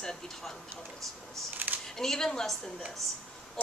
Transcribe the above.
Said be taught in public schools. And even less than this.